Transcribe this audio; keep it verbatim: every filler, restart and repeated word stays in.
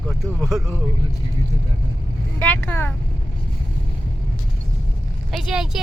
কত বড়। টিভিতে দেখা। দেখো, ওই যে ওই যে।